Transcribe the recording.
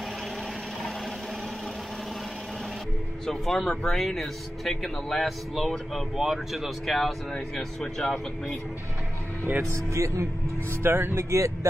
So Farmer Brain is taking the last load of water to those cows, and then he's gonna switch off with me. It's starting to get